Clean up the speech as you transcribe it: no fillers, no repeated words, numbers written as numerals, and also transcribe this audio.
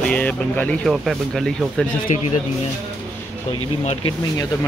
तो ये बंगाली शॉप है, बंगाली शॉप से सस्ती चीज़ें दी हैं। तो ये भी मार्केट में ही है। तो।